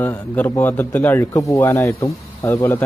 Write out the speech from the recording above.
ഗർഭപാത്രത്തിൽ അഴുക്ക് പോകാനായിട്ടും അതുപോലെ തന്നെ.